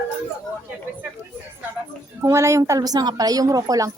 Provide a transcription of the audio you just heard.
Kung wala yung talbos ng ampalaya, yung roko lang.